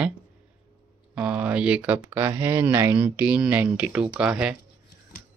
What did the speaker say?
और ये कब का है? 1992 का है।